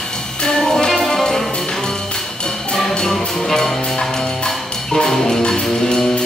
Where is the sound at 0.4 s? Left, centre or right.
Centre.